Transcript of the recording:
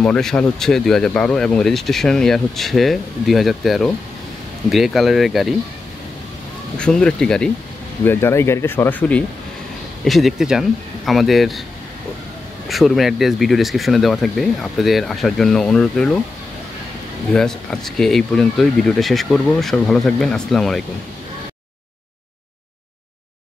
Model সাল হচ্ছে 2012 এবং রেজিস্ট্রেশন ইয়ার হচ্ছে 2013। গ্রে কালারের গাড়ি, খুব সুন্দর একটি গাড়ি। যারা এই গাড়িটা সরাসরি এসে দেখতে চান, আমাদের শোরুমের অ্যাড্রেস ভিডিও ডিসক্রিপশনে দেওয়া থাকবে। আপনাদের আসার জন্য অনুরোধ রইল। ভিউয়ার্স, আজকে এই পর্যন্তই, ভিডিওটা শেষ করব। সবাই ভালো থাকবেন। আসসালামু আলাইকুম।